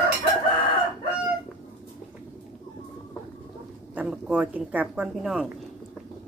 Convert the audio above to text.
ตำบักกอกินกับก่อนพี่น้อง